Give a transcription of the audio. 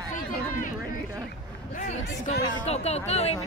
Ready to Let's go, Avery. Go, go, go, Avery.